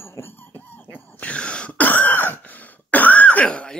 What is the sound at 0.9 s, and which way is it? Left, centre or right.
Throat clearing, left.